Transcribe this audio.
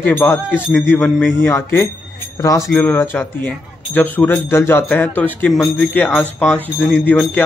के बाद इस निधिवन में ही आके रासलीला रचाती हैं। जब सूरज ढल जाता है तो इसके मंदिर के आसपास, इस निधिवन के